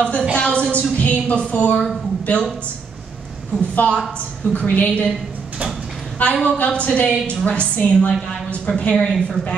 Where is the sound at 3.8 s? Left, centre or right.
Left.